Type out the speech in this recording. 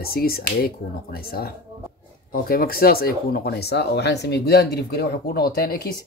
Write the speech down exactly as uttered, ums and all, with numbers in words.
Six ayay kuu noqonaysaa. Okay, marka sidaas ayay kuu noqonaysaa oo waxaan sameeyey gudahan derive garay, waxay kuu noqoteen x.